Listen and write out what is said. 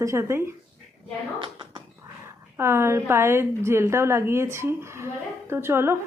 সাথেই আর পায়ে জেলটাও লাগিয়েছি। তো চলো।